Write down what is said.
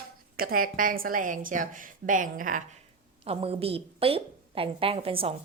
กระแทกแป้งแสลงเชียวแบ่งค่ะ เอามือบีบปึ๊บแบ่งแป้งเป็นสอง